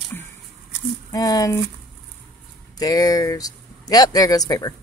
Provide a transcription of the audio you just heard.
And there's, yep, there goes the paper.